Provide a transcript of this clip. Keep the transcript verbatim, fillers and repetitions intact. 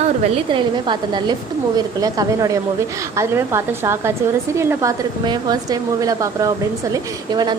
ஒரு வெள்ளித்திரையிலுமே பார்த்து அந்த லிஃப்ட் மூவி இருக்கு இல்லையா, கவினுடைய மூவி, அதுலேயுமே பார்த்து ஷாக் ஆச்சு. ஒரு சீரியலில் பார்த்துருக்குமே, ஃபர்ஸ்ட் டைம் மூவியில் பார்க்குறோம் அப்படின்னு சொல்லி இவன்.